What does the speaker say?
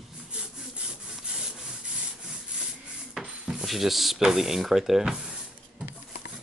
We should just spill the ink right there.